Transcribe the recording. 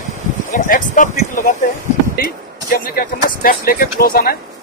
अगर एक्स का पिक लगाते हैं कि हमने क्या करना है, स्टेप लेके क्लोज आना है।